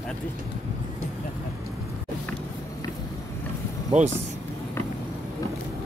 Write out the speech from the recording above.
Ati. Boss.